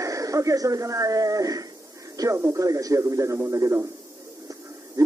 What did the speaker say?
OK、それから、今日はもう彼が主役みたいなもんだけど。